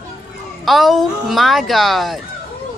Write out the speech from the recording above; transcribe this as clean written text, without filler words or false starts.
Oh my God.